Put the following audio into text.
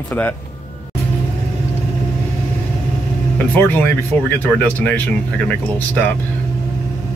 For that. Unfortunately, before we get to our destination, I gotta make a little stop.